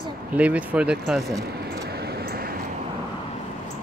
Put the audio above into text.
Leave it for the cousin.